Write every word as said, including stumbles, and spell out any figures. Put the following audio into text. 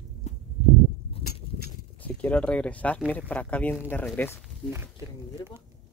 Si quiere regresar, mire, para acá vienen de regreso. No quieren ir, va.